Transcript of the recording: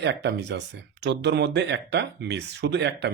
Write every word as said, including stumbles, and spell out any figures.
একটা মিস আছে, চোদ্দোর মধ্যে একটা মিস, শুধু একটা।